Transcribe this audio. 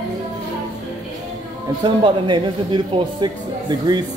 And tell them about the name. This is the beautiful 6 Degrees.